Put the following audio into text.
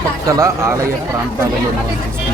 పక్కల ఆలయ ప్రాంతాలలో మనం.